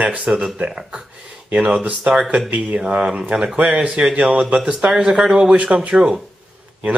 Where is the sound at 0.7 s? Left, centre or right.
Centre.